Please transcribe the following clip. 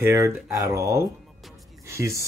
Cared at all. He's